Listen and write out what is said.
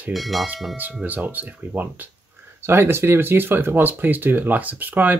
To last month's results if we want. So I hope this video was useful. If it was, please do like, subscribe.